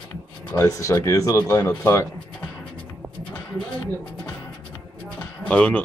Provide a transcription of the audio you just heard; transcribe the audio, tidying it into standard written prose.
30 AGs oder 300 Tag? 300.